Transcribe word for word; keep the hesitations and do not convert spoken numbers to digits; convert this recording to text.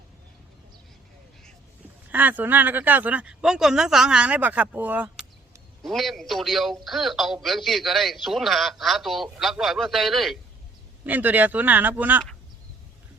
ห้าศูนย์ห้าแล้วก็เก้าศูนย์ห้าวงกลมทั้งสองหางได้บอกค่ะปู เน้นตัวเดียวคือเอาเบียงซี่ก็ได้ศูนย์หาหาตัวหลักร้อยมาใส่เลย เน้นตัวเดียวศูนย์ห้านะปูเนาะ